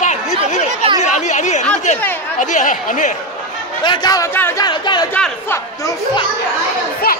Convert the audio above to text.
Leave it, leave it. I need it, I need it, I need it. Let me get it. I need it, I need it. I got it, I got it, I got it, I got it, I got it. Fuck, dude, fuck. Fuck.